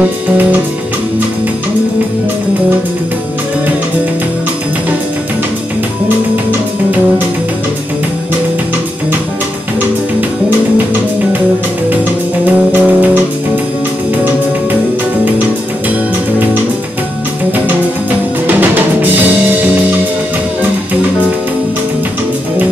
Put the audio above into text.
(no speech)